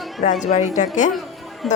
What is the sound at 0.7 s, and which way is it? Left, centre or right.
Speech, left.